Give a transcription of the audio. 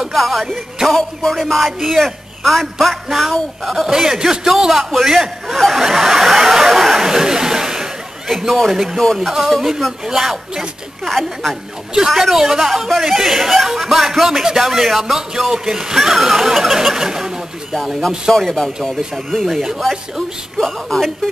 Gone. Don't worry, my dear. I'm back now. Here, just hold that, will you? Ignore him, ignore him. He's just an ignorant lout. Mr. Cannon. I know. Just get over that. I'm very busy. My Gromit's down here. I'm not joking. No notice, darling. I'm sorry about all this. I really am. You are so strong and